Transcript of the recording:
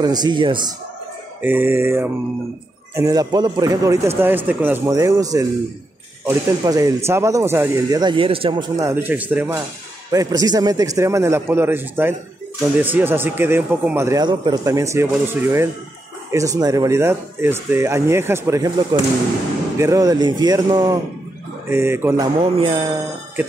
Rencillas. En el Apolo, por ejemplo, ahorita está con Asmodeus, ahorita el sábado, o sea, el día de ayer echamos una lucha extrema, pues precisamente extrema en el Apolo Racing Style, donde sí, o sea, sí quedé un poco madreado, pero también se llevó lo suyo él. Esa es una rivalidad. Añejas, por ejemplo, con Guerrero del Infierno, con la Momia, que